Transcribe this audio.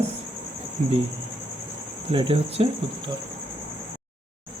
B. তাহলে এটা হচ্ছে উত্তর।